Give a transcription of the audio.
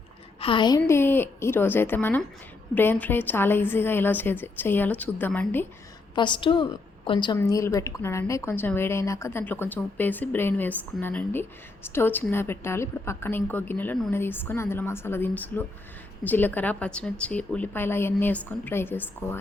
Hi అండి, ఈరోజైతే మనం బ్రెయిన్ ఫ్రై చాలా ఈజీగా ఎలా చేయాలో చూద్దామండి. ఫస్ట్ కొంచెం నీళ్ళు పెట్టుకున్నానండి. కొంచెం వేడైనాక దాంట్లో కొంచెం ఉప్పు వేసి బ్రెయిన్ వేసుకున్నానండి. స్టవ్ చిన్నగా పెట్టాలి. ఇప్పుడు పక్కన ఇంకో గిన్నెలో నూనె తీసుకొని అందులో మసాలా దినుసులు, జీలకర్ర, పచ్చిమిర్చి, ఉల్లిపాయలు అవన్నీ వేసుకొని ఫ్రై చేసుకోవాలి.